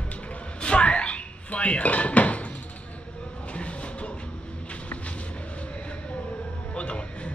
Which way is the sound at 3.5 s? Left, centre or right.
Left.